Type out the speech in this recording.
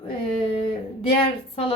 Diğer